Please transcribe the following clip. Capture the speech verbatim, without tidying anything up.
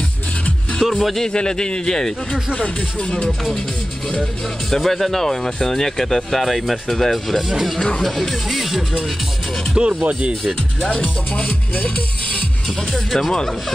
Турбодизель один и девять. Так а что так бесшумно работает? Да это новая машина, не какая-то старый Мерседес, блядь. Дизель, говорит, мотор. Турбодизель. Да можно.